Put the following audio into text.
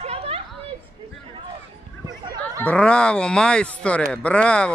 Bravo, majstore, bravo.